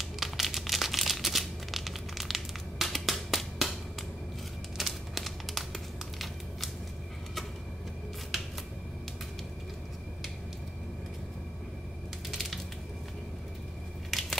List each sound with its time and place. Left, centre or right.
0.0 s crumpling: centre
4.7 s crumpling: centre
12.3 s crushing: centre
14.1 s crushing: centre